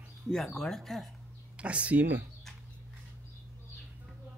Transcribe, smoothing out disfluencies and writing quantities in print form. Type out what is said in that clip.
E agora tá acima.